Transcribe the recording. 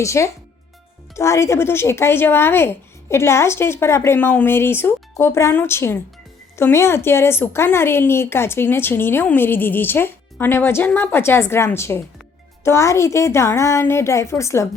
છે. તો આ રીતે બધું શેકાઈ જવા આવે એટલે આ સ્ટેજ પર આપણે એમાં ઉમેરીશું કોપરાનું છીણ. તો મેં અત્યારે સૂકા નારિયેળની એક કાચલીને છીણીને ઉમેરી દીધી છે અને વજનમાં 50 ગ્રામ છે. તો આ રીતે ધાણા અને ડ્રાયફ્રૂટ્સ લગભગ.